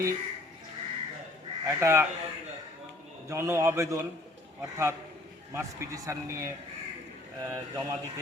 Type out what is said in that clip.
একটা জন আবেদন অর্থাৎ মাস পিটিশন নিয়ে জমা দিতে।